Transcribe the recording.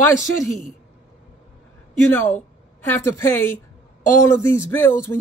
Why should he, you know, have to pay all of these bills when